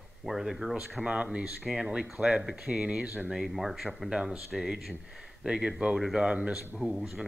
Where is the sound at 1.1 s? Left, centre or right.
Right.